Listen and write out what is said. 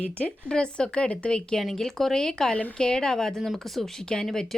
ഡ്രസ്സൊക്കെ എടുത്ത് വെക്കുകയാണെങ്കിൽ കുറേ കാലം കേടാവാതെ നമുക്ക് സൂക്ഷിക്കാനും പറ്റും.